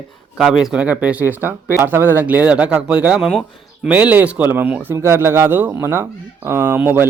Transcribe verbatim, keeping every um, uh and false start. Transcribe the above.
Copy చేసుకుని ఇక్కడ paste చేసిన. వాట్సాప్ అయితే దానికి లేదట. కాకపోతే ఇక్కడ మేము మెయిల్ వేసుకోవాలి. మేము సిమ్ కార్డులో కాదు, మన మొబైల్.